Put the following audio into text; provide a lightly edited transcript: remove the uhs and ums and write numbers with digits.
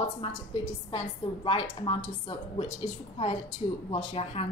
Automatically dispense the right amount of soap which is required to wash your hands.